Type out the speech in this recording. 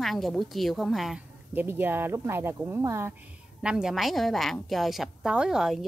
Ăn vào buổi chiều không hà. Vậy bây giờ lúc này là cũng 5 giờ mấy rồi mấy bạn, trời sập tối rồi.